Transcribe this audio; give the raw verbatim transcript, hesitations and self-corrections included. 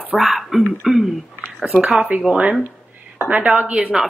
Right, mm-mm. Got some coffee going. My doggy is not